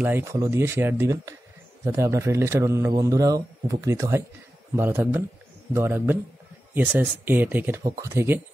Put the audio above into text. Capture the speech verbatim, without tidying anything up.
Like, follow দিয়ে share দিবেন, যাতে আপনার ফ্রেন্ড লিস্টের অন্যান্য বন্ধুরাও উপকৃত হয়। ভালো থাকবেন, দোয়া রাখবেন। S S A টেকের পক্ষ থেকে।